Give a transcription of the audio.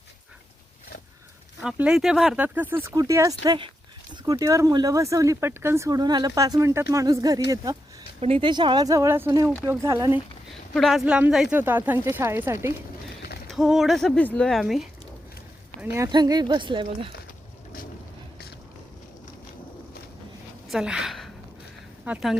आपल्या इथे भारतात कसं स्कूटी असते, स्कूटीवर मुलं बसवली, पटकन सोडून आलं, 5 मिनिटात माणूस घरी येतं. पण इथे शाळा जवळ असूनही उपयोग झाला नाही. थोडं आज लांब जायचं होतं अथांगच्या शाळेसाठी. थोडंसं भिजलो आहे आम्ही आणि अथांगही बसलाय बघा. चला, अथांग.